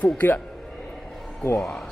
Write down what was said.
Phụ kiện của.